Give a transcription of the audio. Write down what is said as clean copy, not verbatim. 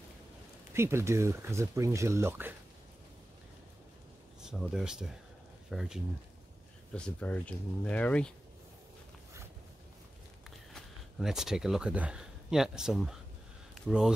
People do, because it brings you luck. So there's the Virgin, Blessed Virgin Mary. And let's take a look at the, yeah, some rose.